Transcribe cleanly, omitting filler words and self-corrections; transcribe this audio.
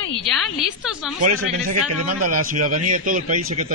Y ya, listos, vamos a ¿Cuál es el mensaje que le manda a la ciudadanía de todo el país, secretaria?